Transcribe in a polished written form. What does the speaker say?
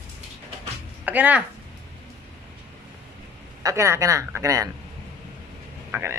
Akin na! Akin na, akin na, akin na yan. Akin na.